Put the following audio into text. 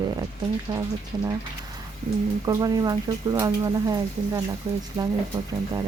একদমই খাওয়া হচ্ছে না। কোরবানির মাংসগুলো আমি মনে হয় একদিন রান্না করেছিলাম, এই পর্যন্ত আর।